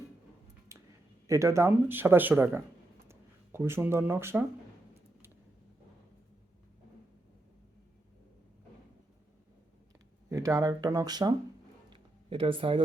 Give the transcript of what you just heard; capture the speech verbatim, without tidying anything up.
এটার দাম সাতাশশো টাকা। খুবই সুন্দর নকশা। এটা আর একটা নকশা, এটার সাইজ।